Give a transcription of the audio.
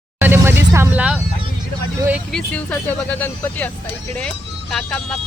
मध्ये मध्येच थांबला. ह्यो 21 दिवसाचा बघा गणपती असता इकडे. काका.